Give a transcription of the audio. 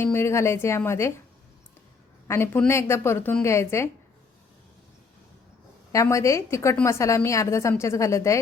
मीठ घालायचे यामध्ये आणि पुन्हा एकदा परतून घ्यायचे. यामध्ये तिखट मसाला मी अर्धा चमचाच घालत आहे.